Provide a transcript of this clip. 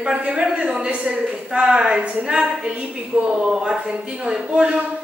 Parque Verde, donde está el CENAR, el hípico argentino de polo.